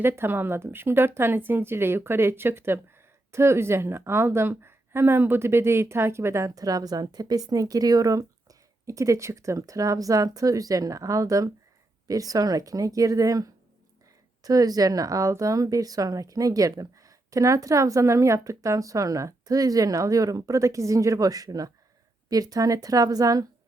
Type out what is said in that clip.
Tamamladım. Şimdi 4 tane zincirle yukarıya çıktım. Tığ üzerine aldım. Hemen bu dibe değil takip eden trabzan tepesine giriyorum. 2 de çıktım trabzan, tığ üzerine aldım. Bir sonrakine girdim. Tığ üzerine aldım. Bir sonrakine girdim. Kenar trabzanlarımı yaptıktan sonra tığ üzerine alıyorum. Buradaki zincir boşluğuna bir tane trabzan.